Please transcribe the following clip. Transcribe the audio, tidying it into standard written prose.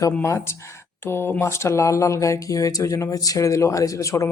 মাছ। তো মাছটা লাল লাল গায়ে কি হয়েছে, ওই জন্য ভাই ছেড়ে দিল। আর এই ছোটো।